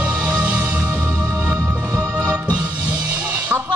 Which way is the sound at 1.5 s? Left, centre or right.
Right.